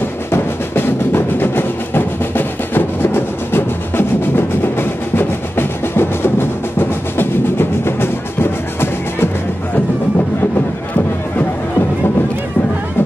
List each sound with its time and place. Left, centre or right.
0.3 s music: left